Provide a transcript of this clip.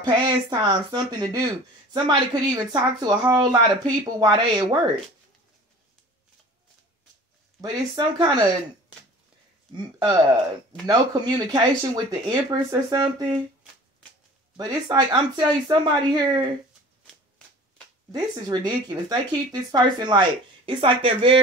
Pastime, something to do. Somebody could even talk to a whole lot of people while they at work. But it's some kind of no communication with the Empress or something. But it's like, I'm telling you, somebody here, this is ridiculous. They keep this person like, it's like they're very